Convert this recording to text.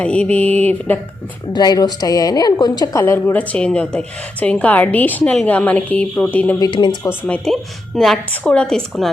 ఇవి dry roast అయ్యాయని, and కొంచెం కలర్ కూడా చేంజ్ అవుతాయి. సో ఇంకా అడిషనల్గా మనకి ప్రోటీన్, విటమిన్స్ కోసం అయితే నట్స్ కూడా తీసుకున్నాను.